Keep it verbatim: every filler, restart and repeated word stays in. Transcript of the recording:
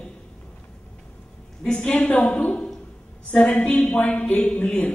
This came down to seventeen point eight million.